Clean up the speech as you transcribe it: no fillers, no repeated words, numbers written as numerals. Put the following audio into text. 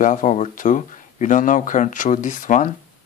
12 over 2. We don't know current through this one.